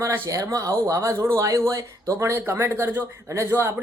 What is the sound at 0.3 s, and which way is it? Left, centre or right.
A man's voice, right.